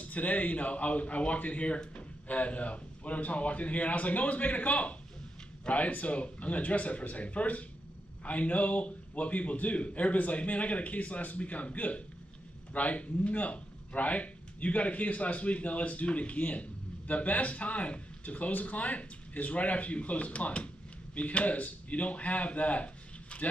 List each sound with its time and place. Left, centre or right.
0.0 s speech: left